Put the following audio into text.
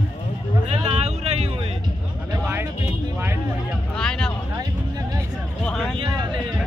अरे लाऊ रही हुई। अरे वाइट।